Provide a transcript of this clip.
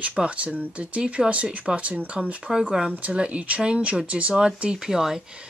Button. The DPI switch button comes programmed to let you change your desired DPI.